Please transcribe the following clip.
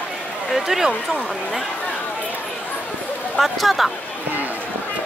애들이 엄청 많네. 마차다.